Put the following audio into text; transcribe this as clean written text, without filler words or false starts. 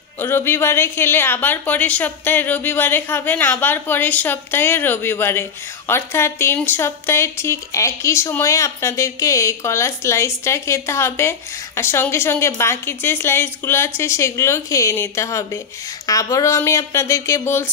রবিবারে খেলে আবার পরের সপ্তাহে রবিবারে খাবেন, আবার পরের সপ্তাহে রবিবারে, অর্থাৎ 3 সপ্তাহে ঠিক একই সময়ে আপনাদেরকে এই কলা স্লাইসটা খেতে হবে। আর সঙ্গে সঙ্গে বাকি যে স্লাইসগুলো আছে সেগুলোও খেয়ে নিতে হবে। আবারও আমি আপনাদেরকে বলছি।